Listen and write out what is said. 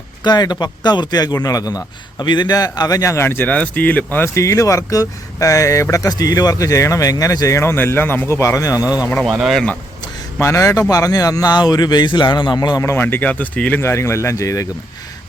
പക്കായിട്ട് പക്ക വൃത്തിയാക്കി കൊണ്ട് നടക്കുന്ന. അപ്പോൾ ഇതിന്റെ അകം ഞാൻ കാണിച്ചു തരാം. അത് സ്റ്റീലും, അത് സ്റ്റീല് വർക്ക് എവിടൊക്കെ സ്റ്റീല് വർക്ക് ചെയ്യണം, എങ്ങനെ ചെയ്യണമെന്നെല്ലാം നമുക്ക് പറഞ്ഞു തന്നത് നമ്മുടെ മനോയേട്ടൻ പറഞ്ഞു തന്ന ആ ഒരു ബേസിലാണ് നമ്മൾ നമ്മുടെ വണ്ടിക്കകത്ത് സ്റ്റീലും കാര്യങ്ങളെല്ലാം ചെയ്തേക്കുന്നത്.